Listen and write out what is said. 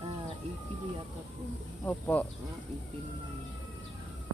80 ba yata to? Opo. Oh, 89.